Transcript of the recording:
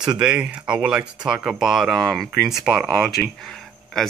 Today, I would like to talk about greenspot algae. As